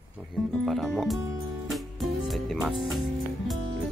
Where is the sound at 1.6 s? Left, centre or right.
Centre.